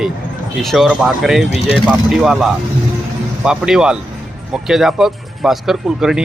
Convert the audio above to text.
किशोर भाकरे, विजय पापडीवाल, मुख्याध्यापक भास्कर कुलकर्णी.